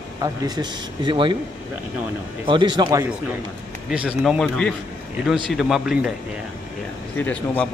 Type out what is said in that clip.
This is it Wagyu? No. Oh, this is not Wagyu. This is normal. This is normal beef. You don't see the marbling there. Yeah. See, there's no marble.